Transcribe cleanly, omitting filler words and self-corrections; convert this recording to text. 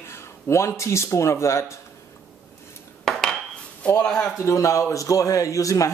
1 teaspoon of that. All I have to do now is go ahead using my